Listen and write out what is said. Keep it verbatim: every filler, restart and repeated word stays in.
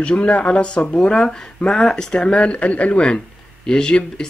الجملة على السبورة مع استعمال الألوان. يجب.